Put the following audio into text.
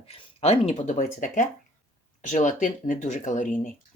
Але мені подобається таке, желатин не дуже калорійний.